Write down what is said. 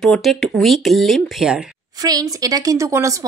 Protect weak limp hair. Friends, এটা কিন্তু কোনো